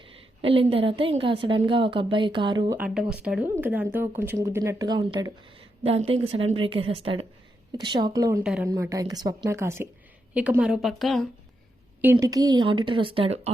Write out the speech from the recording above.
వెళ్ళిన తర్వాత ఇంకా సడన్గా ఒక అబ్బాయి కారు అడ్డం వస్తాడు. ఇంకా దాంతో కొంచెం గుద్దినట్టుగా ఉంటాడు. దాంతో ఇంకా సడన్ బ్రేక్ వేసేస్తాడు. ఇక షాక్లో ఉంటారనమాట ఇంకా స్వప్న, కాశీ. ఇక మరోపక్క ఇంటికి ఆడిటర్ వస్తాడు.